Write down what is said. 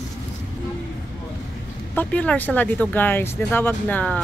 Popular sila dito, guys. Tinatawag na